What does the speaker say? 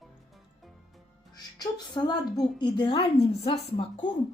Щоб салат був ідеальним за смаком,